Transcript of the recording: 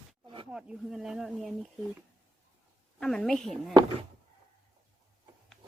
ก็มาฮอดอยู่เฮือนแล้วเนาะนี่อันนี้คือ อ่ะมันไม่เห็นอ่ะ